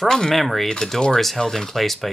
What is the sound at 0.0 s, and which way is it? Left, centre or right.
Speech, centre.